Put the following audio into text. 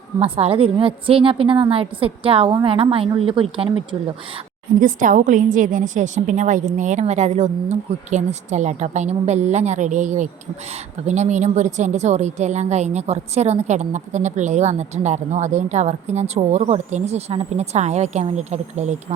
മസാല തിരുമ്മി വെച്ച് കഴിഞ്ഞാൽ പിന്നെ നന്നായിട്ട് സെറ്റ് ആവുകയും വേണം, അതിനുള്ളിൽ പൊരിക്കാനും പറ്റുമല്ലോ. എനിക്ക് സ്റ്റൗ ക്ലീൻ ചെയ്തതിന് ശേഷം പിന്നെ വൈകുന്നേരം വരെ അതിലൊന്നും കുക്ക് ചെയ്യാൻ ഇഷ്ടമല്ല കേട്ടോ. അപ്പോൾ അതിന് മുമ്പ് എല്ലാം ഞാൻ റെഡിയാക്കി വെക്കും. അപ്പോൾ പിന്നെ മീനും പൊരിച്ച് എന്റെ ചോറീറ്റെല്ലാം കഴിഞ്ഞ് കുറച്ച് നേരം ഒന്ന് കിടന്നപ്പോൾ തന്നെ പിള്ളേർ വന്നിട്ടുണ്ടായിരുന്നു. അത് കഴിഞ്ഞിട്ട് അവർക്ക് ഞാൻ ചോറ് കൊടുത്തതിന് ശേഷമാണ് പിന്നെ ചായ വയ്ക്കാൻ വേണ്ടിയിട്ട് അടുക്കളയിലേക്ക്.